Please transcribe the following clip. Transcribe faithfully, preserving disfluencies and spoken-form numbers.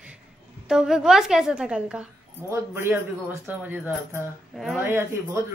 तो big boss कैसा था कल का? बहुत बढ़िया बिग बॉस था, मजेदार था, लड़ाइयाँ थी बहुत।